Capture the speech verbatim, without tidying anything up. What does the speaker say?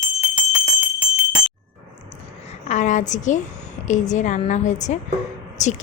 আর আজকে এই যে রান্না হয়েছে চিকেন।